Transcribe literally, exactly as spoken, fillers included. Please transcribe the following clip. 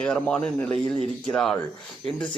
நிலையில் இருக்கிறாள் என்று.